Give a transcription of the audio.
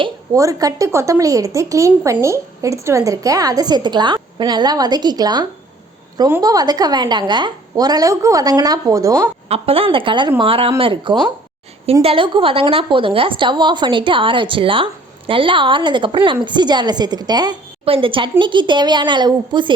ஒரு கட்டு கொத்தமல்லி எடுத்து க்ளீன் பண்ணி எடுத்துகிட்டு வந்திருக்கேன். அதை சேர்த்துக்கலாம். இப்போ நல்லா வதக்கிக்கலாம். ரொம்ப வதக்க வேண்டாங்க, ஓரளவுக்கு வதங்கினா போதும். அப்போ தான் அந்த கலர் மாறாமல் இருக்கும். இந்த அளவுக்கு வதங்கினா போதுங்க. ஸ்டவ் ஆஃப் பண்ணிவிட்டு ஆற வச்சிடலாம். நல்லா ஆறுனதுக்கப்புறம் நான் மிக்சி ஜாரில் சேர்த்துக்கிட்டேன். இப்போ இந்த சட்னிக்கு தேவையான அளவு உப்பு.